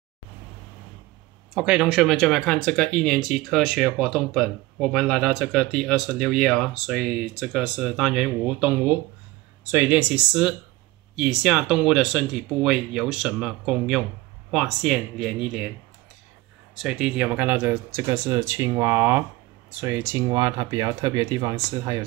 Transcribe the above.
OK，同学们就来看这个一年级科学活动本，我们来到这个第26页哦，所以这个是单元5动物，所以练习4，以下动物的身体部位有什么功用？画线连一连。所以第一题我们看到这个是青蛙哦，所以青蛙它比较特别的地方是它有。